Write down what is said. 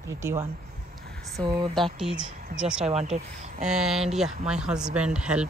Pretty one. So that is just I wanted. And yeah, my husband helped.